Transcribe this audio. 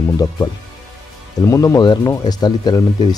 Mundo actual. El mundo moderno está literalmente